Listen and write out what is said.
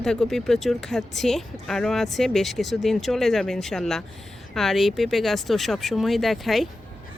বাঁধাকপি প্রচুর খাচ্ছি, আরও আছে, বেশ কিছুদিন চলে যাবে ইনশাল্লাহ। আর এই পেঁপে গাছ তো সবসময় দেখাই।